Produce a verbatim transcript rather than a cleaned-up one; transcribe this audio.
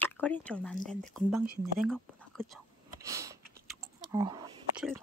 끓인 지 얼마 안 됐는데 금방 식네 생각보다. 그쵸? 어, 질겨.